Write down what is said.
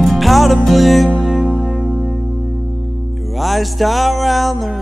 Powder blue, your eyes dart round the